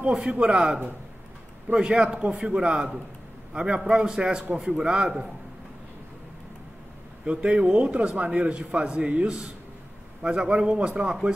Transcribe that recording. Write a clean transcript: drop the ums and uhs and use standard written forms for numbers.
Configurada, projeto configurado, a minha Program CS configurada, eu tenho outras maneiras de fazer isso, mas agora eu vou mostrar uma coisa.